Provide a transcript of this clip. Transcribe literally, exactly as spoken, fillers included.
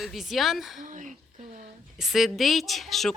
Обіз'ян сидить, шукає.